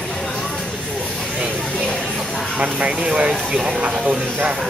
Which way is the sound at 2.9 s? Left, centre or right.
Centre.